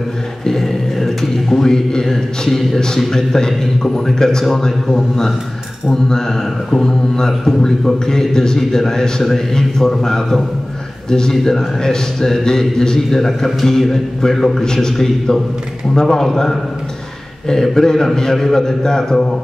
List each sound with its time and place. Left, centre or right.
0.5 s speech: centre